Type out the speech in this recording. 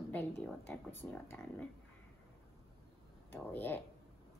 बेल्दी होता है, कुछ नहीं होता इनमें। तो ये।